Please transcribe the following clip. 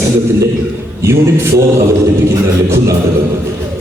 സംഘത്തിന്റെ യൂണിറ്റ് 4 അവതരിപ്പിക്കുന്ന ലഘുനാടകം.